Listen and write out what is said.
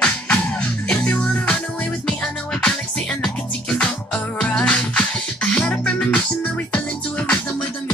If you wanna run away with me, I know a galaxy and I can take you for a ride. I had a premonition that we fell into a rhythm where the